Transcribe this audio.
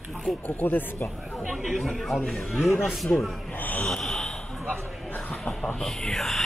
ここですか。上がすごいね。いや。